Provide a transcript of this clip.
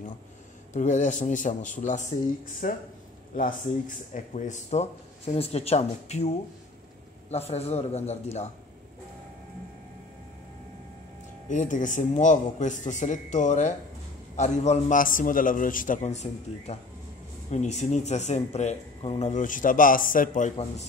Per cui adesso noi siamo sull'asse X, l'asse X è questo, se noi schiacciamo più la fresa dovrebbe andare di là. Vedete che se muovo questo selettore arrivo al massimo della velocità consentita. Quindi si inizia sempre con una velocità bassa e poi quando si